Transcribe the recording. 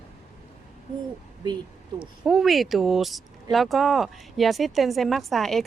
Huvitus. Huvitus แล้วก็ ja sitten se maksaa.